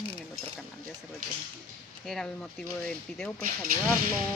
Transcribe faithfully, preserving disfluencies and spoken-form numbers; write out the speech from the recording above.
En el otro canal, ya se los dije. Era el motivo del video, pues saludarlo.